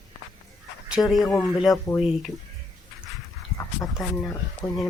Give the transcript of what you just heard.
ചെറിയ കൊമ്പിലോ പോയിരിക്കും. അപ്പം തന്നെ കുഞ്ഞിന്.